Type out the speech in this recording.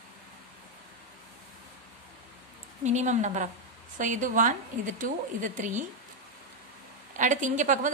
Minimum number of. So இது 1, இது 2, இது 3. அடுத்து இங்கே பார்க்கும்போது.